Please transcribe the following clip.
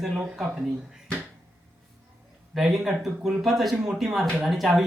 लोक कापणी बॅगिंग काढतो, कुलपाच अशी मोठी मारतात आणि चावी.